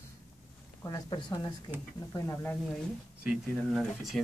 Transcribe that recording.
Con las personas que no pueden hablar ni oír. Sí, tienen una deficiencia.